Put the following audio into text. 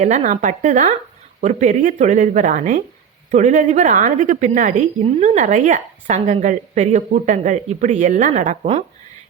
எல்லாம் நான் பட்டு தான் ஒரு பெரிய தொழிலதிபர் ஆனேன். தொழிலதிபர் ஆனதுக்கு பின்னாடி இன்னும் நிறைய சங்கங்கள், பெரிய கூட்டங்கள் இப்படி எல்லாம் நடக்கும்.